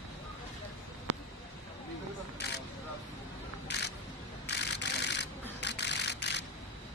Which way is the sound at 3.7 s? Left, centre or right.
Left.